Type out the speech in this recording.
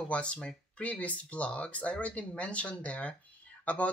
Watch my previous vlogs, I already mentioned there about